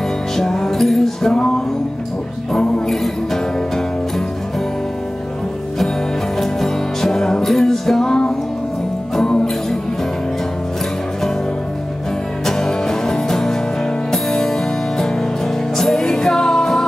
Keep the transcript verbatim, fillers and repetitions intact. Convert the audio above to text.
Child is gone. Oh, oh. Child is gone. Oh, oh. Take off.